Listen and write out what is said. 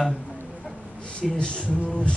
Si Jesus.